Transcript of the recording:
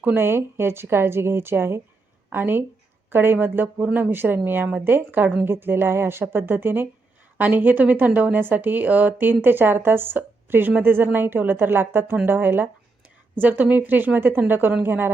नये याची काळजी घ्यायची आहे. आणि कढईमधलं पूर्ण मिश्रण मी यामध्ये काढून घेतलेलं आहे अशा पद्धतीने. आणि हे तुम्ही थंड होण्यासाठी 3 ते 4 तास फ्रीजमध्ये जर नाही ठेवलं तर लागतात थंड व्हायला. जर तुम्ही फ्रीजमध्ये थंड करून घेणार.